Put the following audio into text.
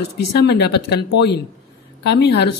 Bisa mendapatkan poin. Kami harus.